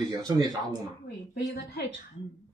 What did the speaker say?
就行，剩下啥不能。对，背的太沉。